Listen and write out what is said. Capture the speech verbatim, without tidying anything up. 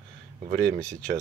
Время сейчас.